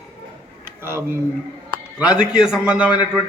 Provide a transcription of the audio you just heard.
రాజకీయ సంబంధమైనటువంటి.